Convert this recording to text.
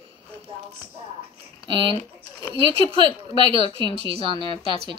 And you could put regular cream cheese on there if that's what